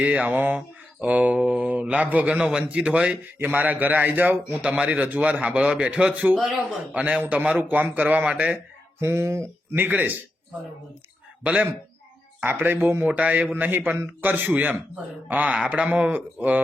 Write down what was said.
આવો લાભ વગરનો વંચિત હોય એ મારા ઘરે આવી જાઓ. હું તમારી રજૂઆત સાંભળવા બેઠો જ છું. અને હું તમારું કામ કરવા માટે હું નીકળીશ. ભલે આપણે બહુ મોટા એવું નહીં, પણ કરશું એમ. હા, આપણામાં.